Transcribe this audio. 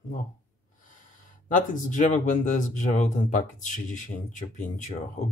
No. Na tych zgrzewach będę zgrzewał ten pakiet 65